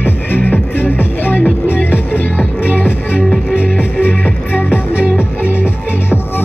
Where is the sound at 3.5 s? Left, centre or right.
Right.